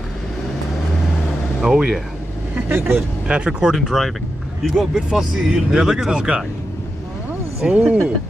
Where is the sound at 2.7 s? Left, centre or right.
Right.